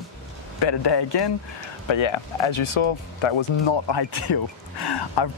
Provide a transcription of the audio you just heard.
Better day again. But yeah, as you saw, that was not ideal. I've